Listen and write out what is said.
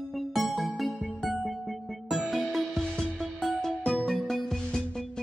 (no speech)